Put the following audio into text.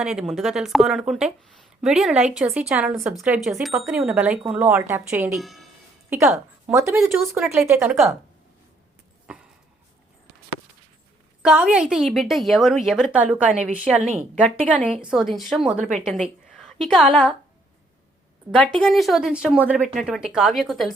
అనేది ముందుగా తెలుసుకోవాలనుకుంటే వీడియోను లైక్ చేసి ఛానల్ను సబ్స్క్రైబ్ చేసి పక్కనే ఉన్న బెల్ ఐకాన్లో ఆల్ ట్యాప్ చేయండి. ఇక మొత్తం మీద చూసుకున్నట్లయితే కనుక కావ్య అయితే ఈ బిడ్డ ఎవరు, ఎవరి తాలూకా అనే విషయాల్ని గట్టిగానే శోధించడం మొదలుపెట్టింది. ఇక అలా గట్టిగానే శోధించడం మొదలుపెట్టినటువంటి కావ్యకు తెలుసు.